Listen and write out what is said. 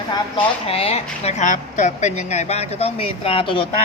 นะครับล้อแท้นะครับจะเป็นยังไงบ้างจะต้องมีตราโตโยต้า